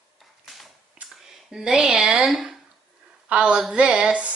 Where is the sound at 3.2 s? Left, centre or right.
Right.